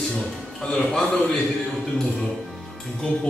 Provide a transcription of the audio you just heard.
Allora, quando avrete ottenuto un composto